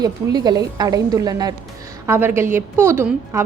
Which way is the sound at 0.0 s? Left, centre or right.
Centre.